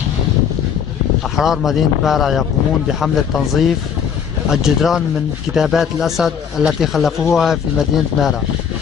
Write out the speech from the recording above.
أحرار مدينة مارع يقومون بحملة تنظيف الجدران من كتابات الأسد التي خلفوها في مدينة مارع.